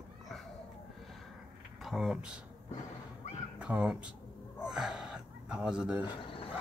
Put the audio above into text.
Pumps, pumps, positive.